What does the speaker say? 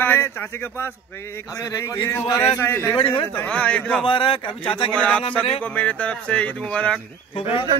चाचे के पास एक महीने। ईद मुबारक। रिकॉर्डिंग है तो? हाँ, ईद मुबारक। अभी चाचा के लिए जाऊंगा। सभी को मेरे तरफ से ईद मुबारक।